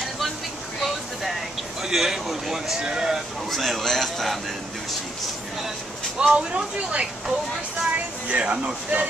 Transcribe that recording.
And as long as we can close the bag. Oh yeah, it was one set. I'm saying last time they didn't do sheets, you know. Well, we don't do like oversized. Yeah, I know what you're talking.